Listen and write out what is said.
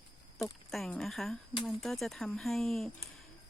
ตกแต่งนะคะ มันก็จะทำให้